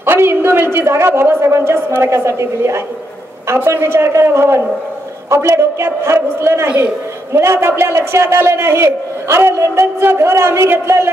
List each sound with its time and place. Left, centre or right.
0.0 s a man's voice: right